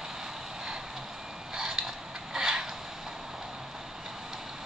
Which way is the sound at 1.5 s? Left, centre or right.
Centre.